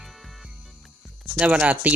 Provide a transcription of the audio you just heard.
ได้เวลาตี